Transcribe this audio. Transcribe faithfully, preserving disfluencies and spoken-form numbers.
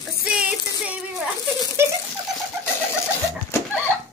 See, it's a baby wrapping paper.